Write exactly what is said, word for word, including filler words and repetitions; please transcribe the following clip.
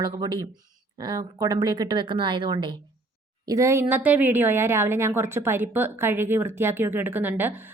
മുളക് പൊടിയും കുടംപുളിയൊക്കെ ഇട്ട് വെക്കുന്നതായതുകൊണ്ടേ. ഇത് ഇന്നത്തെ വീഡിയോയാണ്. രാവിലെ ഞാൻ കുറച്ച് പരിപ്പ് കഴുകി വൃത്തിയാക്കിയൊക്കെ എടുക്കുന്നുണ്ട്.